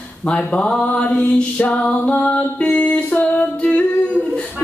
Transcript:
My body shall not be subdued.